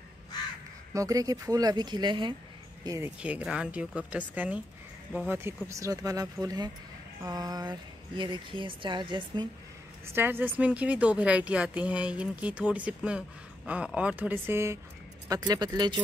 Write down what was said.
मोगरे के फूल अभी खिले हैं। ये देखिए grand Duke of Tuscany, बहुत ही खूबसूरत वाला फूल है। और ये देखिए star jasmine. Star jasmine की भी दो वैरायटी आती हैं, इनकी थोड़ी सी और थोड़े से पतले पतले जो।